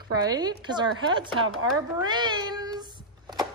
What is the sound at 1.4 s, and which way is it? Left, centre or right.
Speech, right.